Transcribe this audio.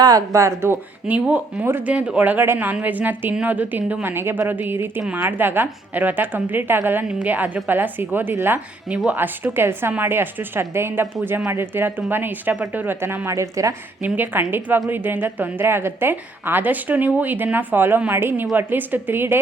ಆಗಬಾರ್ದು. ನೀವು 3 ದಿನದ ಒಳಗಡೆ ನಾನ್ ವೆಜ್ನ ತಿನ್ನೋದು, ತಿಂದು ಮನೆಗೆ ಬರೋದು ಈ ರೀತಿ ಮಾಡಿದಾಗ ವ್ರತ ಕಂಪ್ಲೀಟ್ ಆಗಲ್ಲ, ನಿಮಗೆ ಅದ್ರ ಫಲ ಸಿಗೋದಿಲ್ಲ. ನೀವು ಅಷ್ಟು ಕೆಲಸ ಮಾಡಿ ಅಷ್ಟು ಶ್ರದ್ಧೆಯಿಂದ ಪೂಜೆ ಮಾಡಿರ್ತೀರ, ತುಂಬಾ ಇಷ್ಟಪಟ್ಟು ವ್ರತನ ಮಾಡಿರ್ತೀರ, ನಿಮಗೆ ಖಂಡಿತವಾಗ್ಲೂ ಇದರಿಂದ ತೊಂದರೆ ಆಗುತ್ತೆ. ಆದಷ್ಟು ನೀವು ಇದನ್ನು ಫಾಲೋ ಮಾಡಿ. ನೀವು at least 3 days.